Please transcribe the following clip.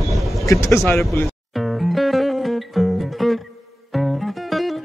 कितने सारे पुलिस।